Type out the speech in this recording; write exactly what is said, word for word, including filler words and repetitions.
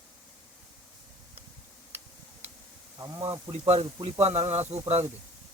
செம்ம புளிப்பாக இருக்குது. புளிப்பாக இருந்தாலும் நல்லா சூப்பராக இருக்குது.